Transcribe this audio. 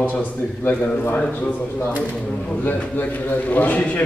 Czas tych black and white, czy coś tam, black, red, white. Musi się.